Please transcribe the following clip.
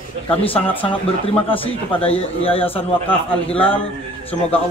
Kami sangat-sangat berterima kasih kepada Yayasan Wakaf Al-Hilal. Semoga